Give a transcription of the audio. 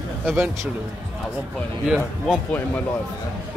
Eventually. At one point in your life. One point in my life.